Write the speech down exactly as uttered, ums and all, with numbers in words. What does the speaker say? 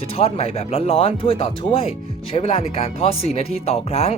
จะทอดใหม่แบบร้อนๆ ถ้วยต่อถ้วย ใช้เวลาในการทอด สี่ นาทีต่อครั้ง